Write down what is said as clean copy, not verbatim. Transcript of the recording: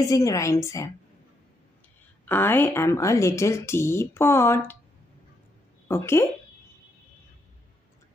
Rhymes है। I am a little tea pot. Okay.